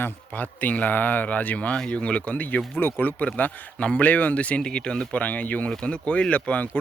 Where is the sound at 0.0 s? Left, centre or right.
Left.